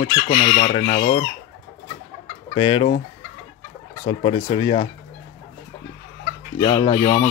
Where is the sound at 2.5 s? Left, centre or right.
Centre.